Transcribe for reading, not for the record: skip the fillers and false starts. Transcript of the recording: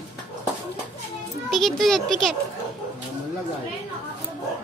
Pikit ulit, pikit. Malagay.